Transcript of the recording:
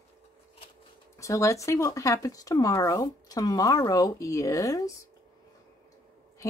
So let's see what happens tomorrow. Tomorrow is